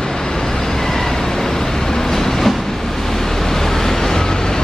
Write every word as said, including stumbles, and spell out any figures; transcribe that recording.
(no speech)